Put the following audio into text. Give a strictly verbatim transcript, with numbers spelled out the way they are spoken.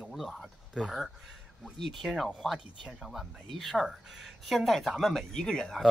游乐啊，玩儿，我一天让我花几千上万没事儿。现在咱们每一个人啊。